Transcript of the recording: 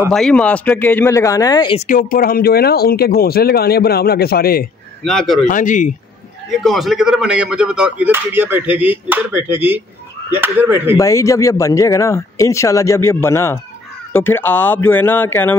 तो भाई master cage में लगाना है, इसके ऊपर हम जो है ना उनके घोंसले लगाने हैं बना बना के सारे। ना करो। हाँ जी। ये घोंसले किधर बनेंगे मुझे बताओ? इधर चिड़िया बैठेगी, इधर बैठेगी या इधर बैठेगी? भाई जब ये बन जाएगा ना इंशाल्लाह, जब ये बना तो फिर आप जो है ना क्या नाम।